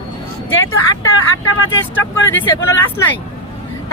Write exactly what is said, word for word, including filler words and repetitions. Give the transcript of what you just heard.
যেহেতু আটটা আটটা বাজে স্টপ করে দিছে, কোনো লাশ নাই।